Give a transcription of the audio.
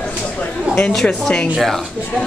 Interesting. Yeah.